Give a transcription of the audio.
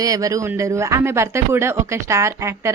ఎవరు ఉండరు. ఆమె భర్త కూడా ఒక స్టార్ యాక్టర్.